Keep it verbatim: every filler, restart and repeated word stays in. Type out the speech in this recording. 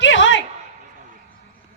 কি হয়?